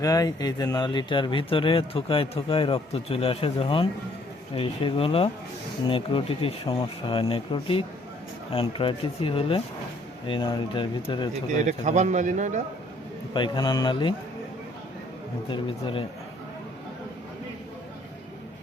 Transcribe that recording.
এই যে নালিটার ভিতরে থোকায় থোকায় রক্ত চলে আসে যখন, এই সেগুলো নেক্রোটিকের সমস্যা হয়। নেক্রোটিক অ্যান্ট্রাইটিসই হলে এই নালিটার ভিতরে এটা খাবার নালি না, এটা পায়খানার নালি, ভিতরে ভিতরে।